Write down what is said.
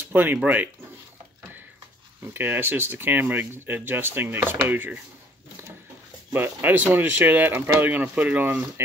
Plenty bright. Okay, that's just the camera adjusting the exposure. But I just wanted to share that. I'm probably going to put it on